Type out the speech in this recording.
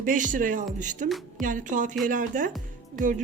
5 liraya almıştım. Yani tuhafiyelerde gördüğünüz.